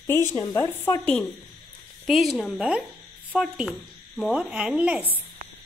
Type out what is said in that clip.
Page number 14. Page number 14. More and less.